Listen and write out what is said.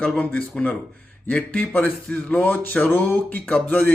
సంకల్పం తీసుకున్నారు. ఎట్టి పరిస్థితుల్లో చెరువుకి కబ్జా.